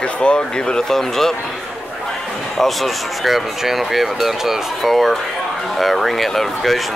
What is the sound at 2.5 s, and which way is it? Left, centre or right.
Speech, centre.